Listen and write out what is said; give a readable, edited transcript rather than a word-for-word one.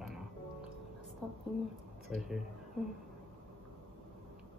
Right now. Stop. It's okay.